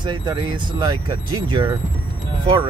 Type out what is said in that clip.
Say that it's like a ginger forest.